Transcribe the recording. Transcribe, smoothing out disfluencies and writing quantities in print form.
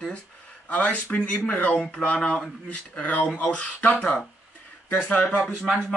Aber ich bin eben Raumplaner und nicht Raumausstatter. Deshalb habe ich manchmal